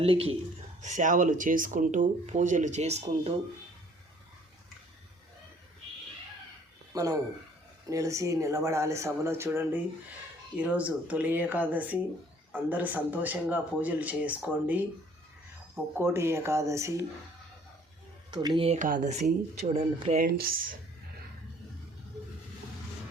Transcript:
తల్లికి సేవలు చేసుకుంటూ పూజలు చేసుకుంటూ మనం నిలిచి నిలబడాలి సభలో. చూడండి, ఈరోజు తొలి ఏకాదశి, అందరూ సంతోషంగా పూజలు చేసుకోండి. ముక్కోటి ఏకాదశి, తొలి ఏకాదశి చూడండి ఫ్రెండ్స్.